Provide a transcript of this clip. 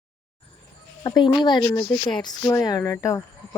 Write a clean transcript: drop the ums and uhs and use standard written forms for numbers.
അപ്പോൾ ഇനി വരുന്നത് കാറ്റ്സ് ക്ലോ ആണ് കേട്ടോ. അപ്പോൾ